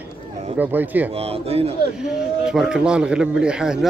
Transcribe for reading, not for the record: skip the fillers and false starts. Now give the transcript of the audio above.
ولا بغيتيها؟ واعطينا. تبارك الله الغنم مليحة هنا.